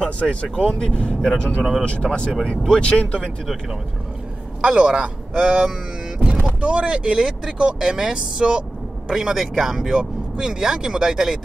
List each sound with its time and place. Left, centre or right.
0.0 s speech: left
0.7 s speech: centre
4.6 s a man's voice: centre